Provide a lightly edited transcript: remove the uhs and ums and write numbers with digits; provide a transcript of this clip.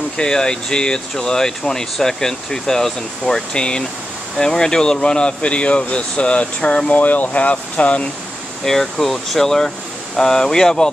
MKIG, it's July 22nd, 2014, and we're going to do a little runoff video of this Turmoil half-ton air-cooled chiller. We have all